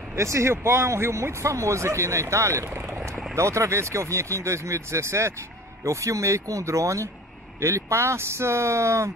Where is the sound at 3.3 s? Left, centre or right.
Right.